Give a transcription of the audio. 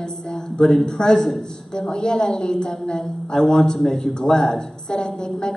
Ezzel. But in presence, De a jelenlétemben I want to make you glad. Szeretnék.